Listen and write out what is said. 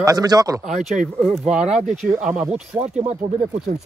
Hai să mergem acolo. Aici e vara, deci am avut foarte mari probleme cu țânțari.